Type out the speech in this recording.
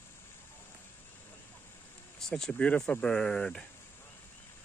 Such a beautiful bird.